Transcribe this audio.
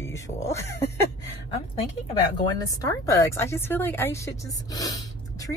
Usual. I'm thinking about going to Starbucks. I just feel like I should just treat